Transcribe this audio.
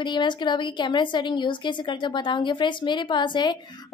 मैं इसके अलावा की camera setting use कैसे करते हो बताऊंगी। फ्रेंड्स मेरे पास है।